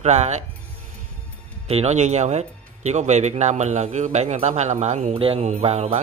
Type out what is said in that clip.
Ra đấy thì nó như nhau hết. Chỉ có về Việt Nam mình là cứ 7082 là mã nguồn đen nguồn vàng rồi bán.